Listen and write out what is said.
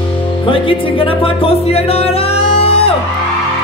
ใครคิดถึงคณพัฒน์ขอเสียงหน่อยแล้ว